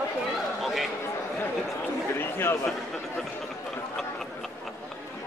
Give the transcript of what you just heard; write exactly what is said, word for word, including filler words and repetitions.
Okay. Griechen aber.